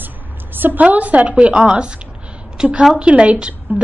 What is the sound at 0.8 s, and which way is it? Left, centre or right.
A woman's voice, right.